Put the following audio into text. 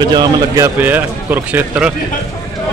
जाम लग्या पिया कुरुक्षेत्र।